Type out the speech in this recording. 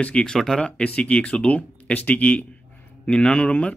की 118, SC की 102, ST की 99 नंबर।